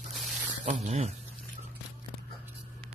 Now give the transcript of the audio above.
Oh, man.